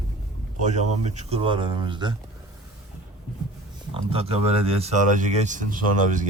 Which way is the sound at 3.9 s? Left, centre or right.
Centre.